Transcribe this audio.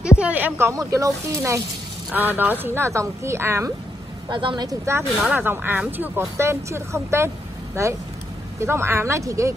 Tiếp theo thì em có một cái lô ki này, đó chính là dòng ki ám. Và dòng này thực ra thì nó là dòng ám chưa có tên, chưa không tên. Đấy, cái dòng ám này thì cái